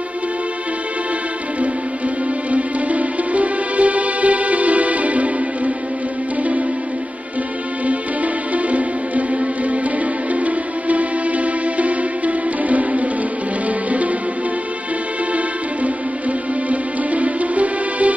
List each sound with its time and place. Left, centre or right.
2.5 s music: right
7.8 s music: right
15.3 s music: right